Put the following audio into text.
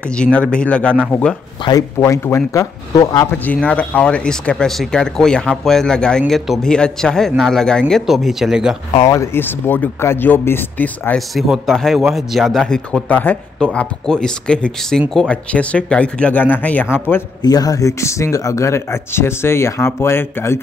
Zener भी लगाना होगा 5.1 का। तो आप जीनर और इस कैपेसिटर को यहाँ पर लगाएंगे तो भी अच्छा है, ना लगाएंगे तो भी चलेगा। और इस बोर्ड का जो 20-30 IC होता है वह ज़्यादा हीट होता है, तो आपको इसके हीटसिंक को अच्छे से टाइट लगाना है। यहाँ पर यह हीटसिंक अगर अच्छे से यहाँ पर टाइट